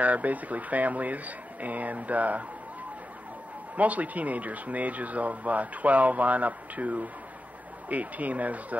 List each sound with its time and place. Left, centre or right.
0.0 s speech: right
3.7 s speech: right